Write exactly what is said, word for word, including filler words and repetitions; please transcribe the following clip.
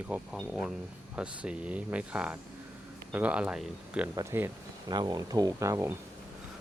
ครบพร้อมโอนภาษีไม่ขาด แล้วก็อะไหล่เกลื่อนประเทศนะครับผมถูกนะครับผม